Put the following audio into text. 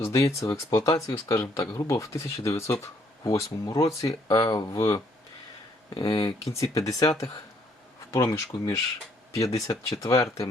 Здається в експлуатацію, скажімо так, грубо в 1908 році, а в кінці 50-х, в проміжку між 54